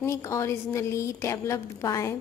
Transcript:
Technique originally developed by.